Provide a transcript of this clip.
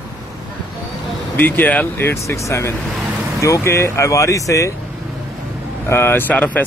BKL 867, जो कि अवारी से शारफ।